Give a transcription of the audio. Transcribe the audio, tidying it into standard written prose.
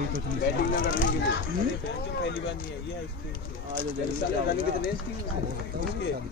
Batting ना करने के लिए। पहली बार नहीं आई है इस टीम से। आज रन कितने इस टीम से?